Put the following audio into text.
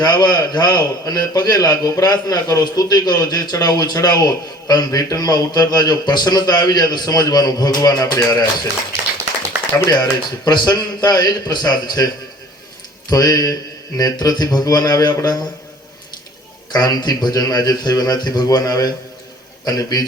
જાઓ અને પગે લાગો, પ્રાર્થના કરો, સ્તુતિ કરો, જે ચડાવવું ચડાવો, અને રિટર્નમાં ઉતરતા જો પ્રસન્નતા આવી જાય તો સમજવાનું ભગવાન આપણી હારે છે, આપણી હારે છે. પ્રસન્નતા એ જ પ્રસાદ છે. તો એ નેત્રથી ભગવાન આવે આપણામાં, કાનથી ભજન આજે થયું એનાથી ભગવાન આવે, અને બીજું.